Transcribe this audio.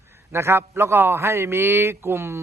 นะครับ แล้วก็ให้มีกลุ่ม